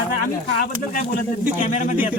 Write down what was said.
आता आम्ही खाबद्दल काय बोलत नाही, तुम्ही कॅमेऱ्यामध्ये येता.